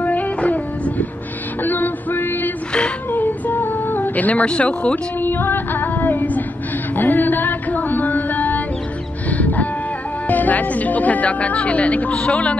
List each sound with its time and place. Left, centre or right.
0.0 s music: left
1.6 s a sound: left
3.1 s music: left
4.5 s speech: left
5.2 s female singing: left
7.0 s music: left
10.2 s speech: left